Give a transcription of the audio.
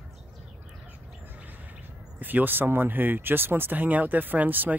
If you're someone who just wants to hang out with their friends, smoke